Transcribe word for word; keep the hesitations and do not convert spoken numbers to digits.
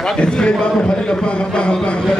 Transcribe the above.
Est-ce que ba mo xalil a paax a paax a paax.